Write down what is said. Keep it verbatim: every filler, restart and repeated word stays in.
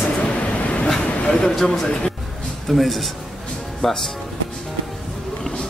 Ahorita lo echamos ahí. Tú me dices. Vas.